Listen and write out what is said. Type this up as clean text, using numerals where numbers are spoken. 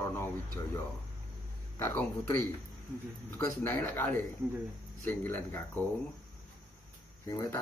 Wijaya. Kakung Putri. Nggih. Mergo senenge lek kalih. Nggih. Sing kilen kakung, sing wetan.